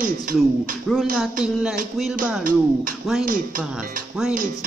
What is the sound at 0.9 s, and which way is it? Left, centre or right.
Speech, centre.